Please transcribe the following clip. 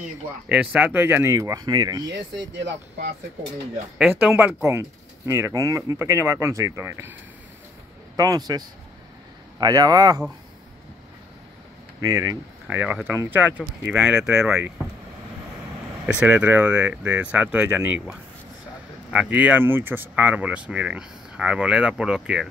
El Salto de Yanigua, miren. Y ese de la pase comida. Este es un balcón, miren, con un pequeño balconcito, miren. Entonces, allá abajo, miren, allá abajo están los muchachos y vean el letrero ahí. Ese letrero de Salto de Yanigua. Aquí hay muchos árboles, miren, arboleda por doquier.